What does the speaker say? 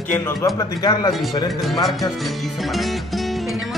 Quien nos va a platicar las diferentes marcas que aquí se manejan. Tenemos